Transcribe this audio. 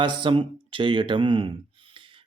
చేయటం.